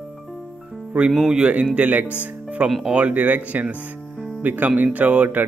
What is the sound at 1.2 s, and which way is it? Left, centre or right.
Speech, right.